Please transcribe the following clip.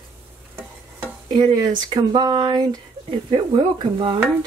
It is combined, if it will combine.